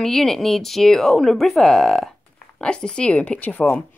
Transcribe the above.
Unit needs you. Oh, Lariva. Nice to see you in picture form.